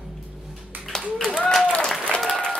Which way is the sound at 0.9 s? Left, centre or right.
Centre.